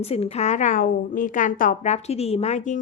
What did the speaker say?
สินค้าเรามีการตอบรับที่ดีมากยิ่ง